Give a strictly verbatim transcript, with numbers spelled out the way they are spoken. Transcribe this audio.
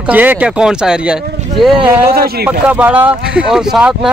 ये क्या कौन सा एरिया है? ये है पक्का बाड़ा और साथ में।